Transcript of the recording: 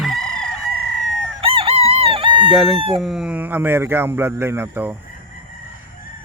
Galing pong Amerika ang bloodline na to.